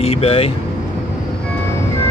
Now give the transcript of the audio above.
eBay.